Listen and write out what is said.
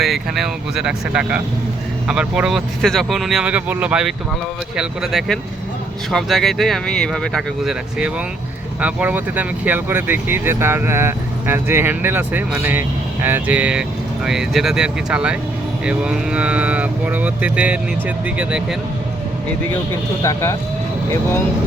এখানেও গুঁজে রাখছে টাকা। আবার পরবর্তীতে যখন উনি আমাকে বললো, ভাই একটু ভালোভাবে খেয়াল করে দেখেন, সব জায়গাতেই আমি এইভাবে টাকা গুঁজে রাখছি। এবং পরবর্তীতে আমি খেয়াল করে দেখি যে তার যে হ্যান্ডেল আছে, মানে যে ওই যেটা দিয়ে আর কি চালায়, এবং পরবর্তীতে নিচের দিকে দেখেন, এইদিকেও কিন্তু টাকা এবং।